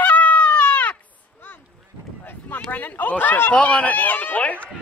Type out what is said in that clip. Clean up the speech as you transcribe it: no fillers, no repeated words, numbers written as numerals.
Come on, Brennan. Oh, shit. Ball on it. Ball on the play.